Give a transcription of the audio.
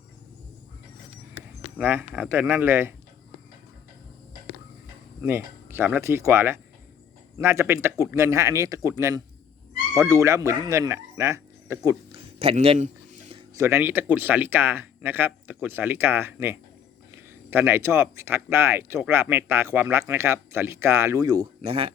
นะหาแต่นั่นเลย นี่3 นาทีกว่าแล้ว น่าจะเป็นตะกรุดเงินฮะอันนี้ตะกรุดเงิน เพราะดูแล้วเหมือนเงินอะนะตะกรุดแผ่นเงิน ส่วนอันนี้ตะกรุดสาลิกานะครับ ตะกรุดสาลิกาเนี่ย ท่านไหนชอบทักได้โชคลาภเมตตาความรักนะครับ สาลิการู้อยู่นะฮะ